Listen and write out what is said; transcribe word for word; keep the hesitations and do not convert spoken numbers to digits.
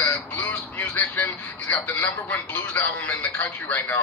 A blues musician. He's got the number one blues album in the country right now.